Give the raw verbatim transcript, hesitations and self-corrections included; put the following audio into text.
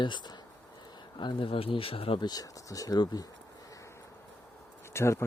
Jest, ale najważniejsze robić to, co się lubi. I czerpać.